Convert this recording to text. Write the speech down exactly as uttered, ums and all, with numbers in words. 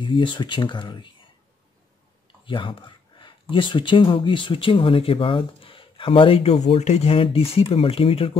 ये स्विचिंग कर रही है। यहाँ पर ये स्विचिंग होगी। स्विचिंग होने के बाद हमारे जो वोल्टेज हैं, डी सी पे मल्टीमीटर को।